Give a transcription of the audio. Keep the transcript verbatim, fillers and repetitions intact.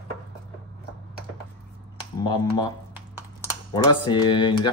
Maman. Voilà, c'est une